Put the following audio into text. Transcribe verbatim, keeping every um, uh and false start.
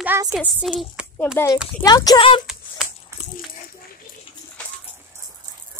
Guys can see them better. Y'all come!